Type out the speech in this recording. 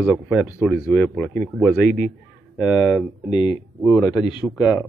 Kufanya tu stories ziwepo, lakini kubwa zaidi ni wewe unahitaji shuka.